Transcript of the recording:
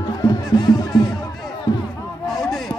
آؤٹ ہے۔